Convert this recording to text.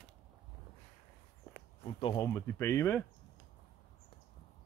Und da haben wir die Bäume.